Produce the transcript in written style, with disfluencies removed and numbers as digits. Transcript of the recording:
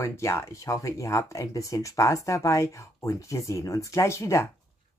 Und ja, ich hoffe, ihr habt ein bisschen Spaß dabei und wir sehen uns gleich wieder.